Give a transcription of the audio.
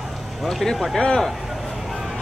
No las tienes para acá.